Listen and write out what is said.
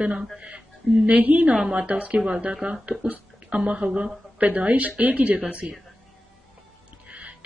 नाम नहीं नाम आता उसकी वालदा का, तो उस अम्मा हव्वा पैदाइश एक ही जगह से है।